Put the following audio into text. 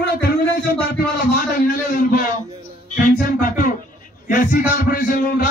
కూడా తెలుగుదేశం పార్టీ వాళ్ళ మాట వినలేదనుకో, పెన్షన్ కట్టు, SC corporation loan.